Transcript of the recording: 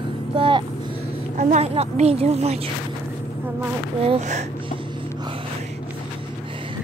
But I might not be doing much. I might will.